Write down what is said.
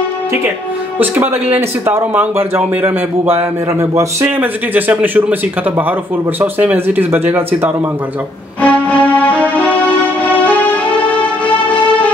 ठीक है। उसके बाद अगली लाइन, सितारों मांग भर जाओ मेरा महबूब आया मेरा महबूब, same as it is जैसे आपने शुरू में सीखा था बहारों फूल बरसाओ, same as it is बजेगा सितारों मांग भर जाओ।